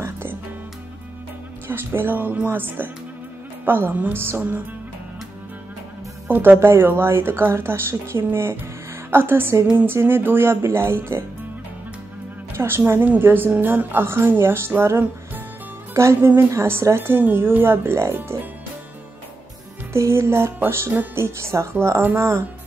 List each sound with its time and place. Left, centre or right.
0.0 s music: right
1.7 s a woman's voice: right
6.2 s a woman's voice: right
12.5 s a woman's voice: right
14.8 s music: right
15.9 s speech: right
16.2 s a woman's voice: right
18.1 s a woman's voice: right
19.9 s speech: right